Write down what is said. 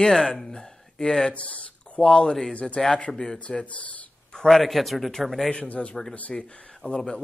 In its qualities, its attributes, its predicates or determinations, as we're going to see a little bit